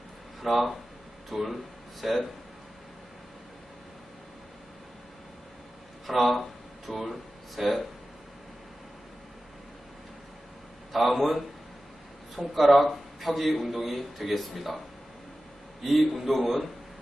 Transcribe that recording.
하나, 둘, 셋. 하나, 둘, 셋. 다음은 손가락 펴기 운동이 되겠습니다. 이 운동은